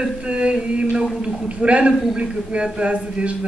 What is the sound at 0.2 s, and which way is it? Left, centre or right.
A man's voice, right.